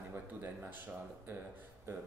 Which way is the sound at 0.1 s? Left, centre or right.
Right.